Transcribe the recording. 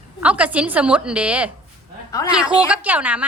เอากะสินสมุทรนั่นเด้ เอาล่ะ ที่คู่กับแก้วหน้าม้า